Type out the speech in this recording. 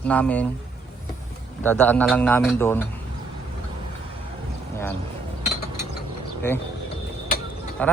Namin. Dadaan na lang namin doon. Ayan. Okay. Tara.